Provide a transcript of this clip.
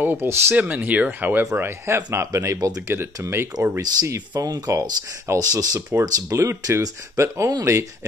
Mobile SIM in here. However, I have not been able to get it to make or receive phone calls. Also supports Bluetooth, but only in